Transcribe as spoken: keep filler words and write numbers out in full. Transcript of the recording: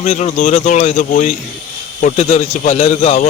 Metre ദൂരത്തോളം ഇത് പോയി പൊട്ടിത്തെറിച്ച് പലർക്കും.